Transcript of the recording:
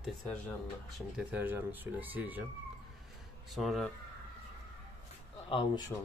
Deterjanla, şimdi deterjanlı suyla sileceğim. Sonra almış olduğum.